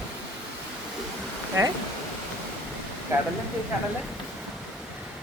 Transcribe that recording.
ഏ, കടലെന്ത് കടല്?